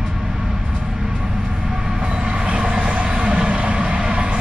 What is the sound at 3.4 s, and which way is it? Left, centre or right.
Vehicle, right.